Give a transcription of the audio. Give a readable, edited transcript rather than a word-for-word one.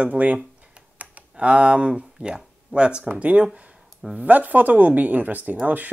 Yeah, let's continue. That photo will be interesting. I'll show.